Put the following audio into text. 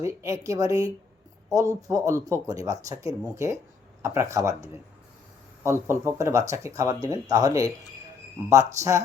একেবারেই অল্প অল্প করে বাচ্চাকে মুখে আপনার খাবার দিবেন, অল্প অল্প করে বাচ্চাকে খাবার দিবেন, তাহলে বাচ্চা।